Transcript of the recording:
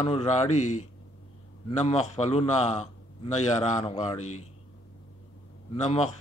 ژاړي، نه محفلونه نه یاران غواړي، نه.